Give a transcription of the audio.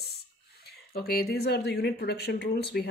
Okay, these are the unit production rules we